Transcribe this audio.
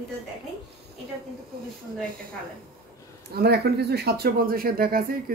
ভিতর দেখাই, এটাও কিন্তু খুবই সুন্দর একটা কালার। আমরা এখন কিছু 750-এর দেখাচ্ছি।